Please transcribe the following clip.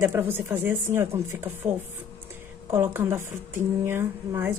Dá pra você fazer assim, ó, como fica fofo. Colocando a frutinha mais.